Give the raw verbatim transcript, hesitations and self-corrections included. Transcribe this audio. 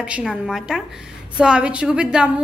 Collection అనమాట. So అవి చూపిద్దాము.